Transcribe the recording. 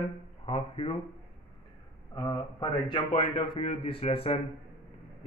Of you. For exam point of view, this lesson.